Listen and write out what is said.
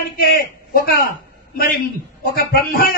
ఒక బ్రహ్మాండ.